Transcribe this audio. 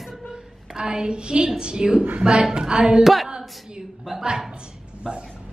I hate you, but I love you. But.